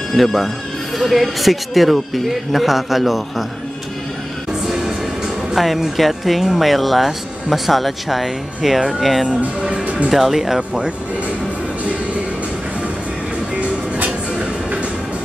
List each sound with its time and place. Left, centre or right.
0.1 s speech: centre
5.6 s speech: centre
9.6 s speech: right
9.8 s music: right
10.1 s speech: centre
13.6 s music: right